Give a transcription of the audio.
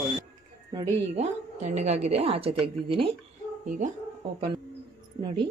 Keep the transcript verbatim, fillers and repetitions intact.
ನೋಡಿ, ಈಗ ತಣ್ಣಗಾಗಿದೆ, ಆಚೆ ತೆಗೆದಿದ್ದೀನಿ. ಈಗ ಓಪನ್ ನೋಡಿ.